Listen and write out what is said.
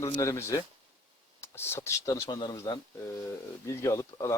Ürünlerimizi satış danışmanlarımızdan bilgi alıp alan.